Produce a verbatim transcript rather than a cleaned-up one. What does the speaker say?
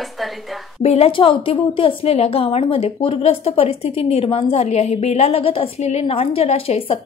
विस्तारित. बेल्याच्या अवतीभोवती असलेल्या गावांमध्ये पूरग्रस्त परिस्थिती निर्माण झाली आहे. बेलालगत असलेले नान जलाशय.